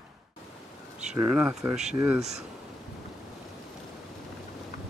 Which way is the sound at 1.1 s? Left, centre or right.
Centre.